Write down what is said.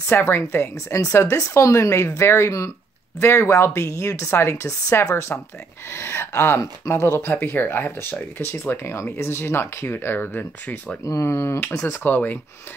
Severing things. And so this full moon may very, very well be you deciding to sever something. My little puppy here, I have to show you because she's licking on me. Isn't she not cute? Or then she's like, this is Chloe.